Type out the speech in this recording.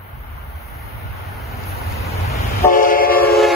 (no speech)